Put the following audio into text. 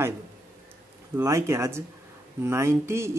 Like as 90.